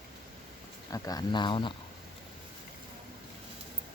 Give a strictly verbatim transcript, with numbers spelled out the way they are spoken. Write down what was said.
อากาศหนาวเนาะ.